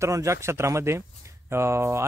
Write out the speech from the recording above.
मित्रांनो, ज्या क्षेत्रामध्ये.